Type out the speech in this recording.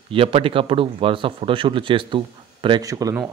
ఎప్పటికప్పుడు వరుస ఫోటోషూట్లు చేస్తూ ప్రేక్షకులను